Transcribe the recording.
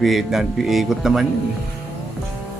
Ikot naman yun.